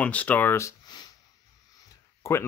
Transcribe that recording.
One stars Quentin.